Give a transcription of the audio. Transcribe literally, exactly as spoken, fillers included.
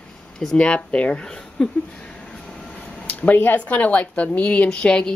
His nap there. But he has kind of like the medium shaggy.